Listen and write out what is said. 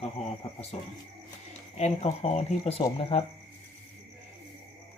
กอฮอล์ผสม แอลกอฮอล์ที่ผสมนะครับ